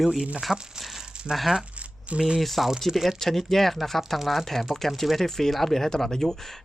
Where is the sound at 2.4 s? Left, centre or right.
Centre.